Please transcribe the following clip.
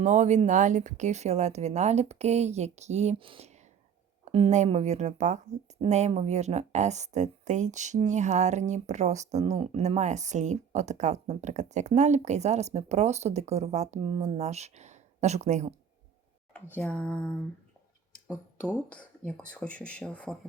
Нові наліпки, фіолетові наліпки, які неймовірно пахнуть, неймовірно естетичні, гарні, просто, ну, немає слів. Отака от, наприклад, як наліпка, і зараз ми просто декоруватимемо нашу книгу. Я отут якось хочу ще оформити.